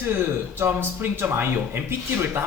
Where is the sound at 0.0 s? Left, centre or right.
Right.